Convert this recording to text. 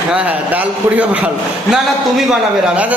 হ্যাঁ হ্যাঁ, ডাল পুরিও ভালো। না না, তুমি বানাবে রান্না। আচ্ছা।